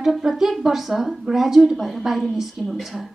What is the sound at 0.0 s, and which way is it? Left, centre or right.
A woman's voice, centre.